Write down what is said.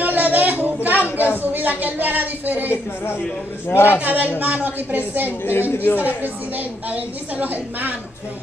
Le deje un cambio en su vida, que Él vea la diferencia. Mira a cada hermano aquí presente, bendice a la presidenta, bendice a los hermanos.